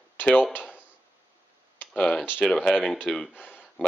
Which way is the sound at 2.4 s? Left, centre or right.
Centre.